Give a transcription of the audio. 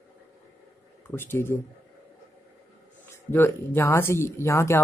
Posterior, जो यहाँ से यहाँ क्या।